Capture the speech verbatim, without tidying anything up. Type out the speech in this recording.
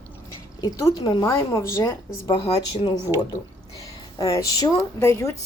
І тут ми маємо вже збагачену воду. Що дають